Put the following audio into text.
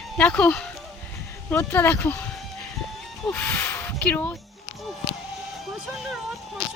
দেখো রোদটা দেখো, উফ কি রোদ, প্রচণ্ড রোদ।